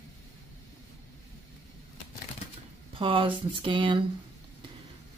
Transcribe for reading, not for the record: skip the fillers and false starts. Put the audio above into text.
Pause and scan.